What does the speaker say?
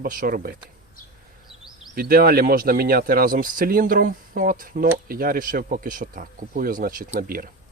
Що робити. В ідеалі можна міняти разом з циліндром, от, но я вирішив поки що так. Купую, значить, набір.